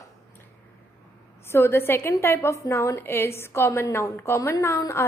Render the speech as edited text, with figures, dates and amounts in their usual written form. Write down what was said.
So the second type of noun is common noun. Common noun are